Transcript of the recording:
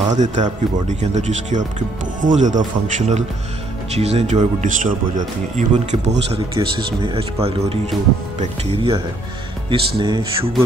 देता है आपकी बॉडी के अंदर, जिसकी आपके बहुत ज़्यादा फंक्शनल चीज़ें जो है वो डिस्टर्ब हो जाती हैं। इवन के बहुत सारे केसेस में H. Pylori जो बैक्टीरिया है, इसने शुगर।